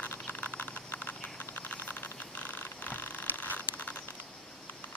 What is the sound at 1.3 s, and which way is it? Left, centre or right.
Vehicle, left.